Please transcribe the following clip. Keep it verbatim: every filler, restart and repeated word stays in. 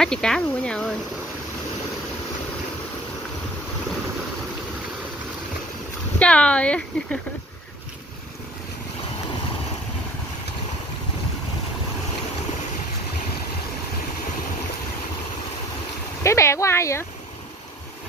Chị cá luôn cả nhà ơi. Trời ơi. Cái bè của ai vậy?